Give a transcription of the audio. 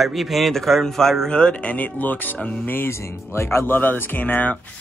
I repainted the carbon fiber hood and it looks amazing. Like, I love how this came out.